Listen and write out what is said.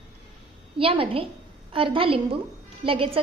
यामध्ये अर्धा लिंबू लगेचच.